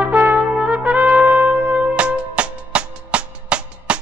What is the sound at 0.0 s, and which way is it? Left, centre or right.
Trumpet, right.